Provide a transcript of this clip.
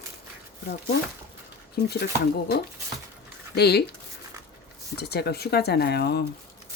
그러고 김치를 담그고 내일 이제 제가 휴가잖아요.